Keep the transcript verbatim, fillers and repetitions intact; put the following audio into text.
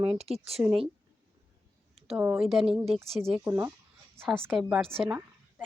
কিচ্ছু নেই। তো ইদানিং দেখছি যে কোনো সাবস্ক্রাইব বাড়ছে না।